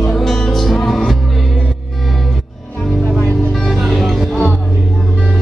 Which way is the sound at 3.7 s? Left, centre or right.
Centre.